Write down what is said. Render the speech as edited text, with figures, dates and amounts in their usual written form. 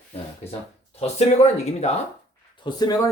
그래서 덧셈에 관한 얘기입니다. 덧셈에 관한.